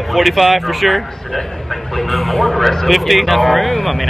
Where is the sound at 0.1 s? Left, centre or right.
Centre.